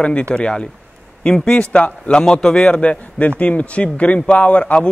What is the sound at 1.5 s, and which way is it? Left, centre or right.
Speech, left.